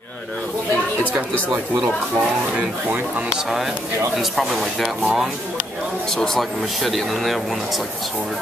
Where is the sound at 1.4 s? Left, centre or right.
Centre.